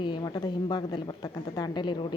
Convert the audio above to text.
ಮಠದ ಹಿಂಭಾಗದಲ್ಲಿ ಬರ್ತಕ್ಕಂಥ ದಾಂಡೇಲಿ ರೋಡ್.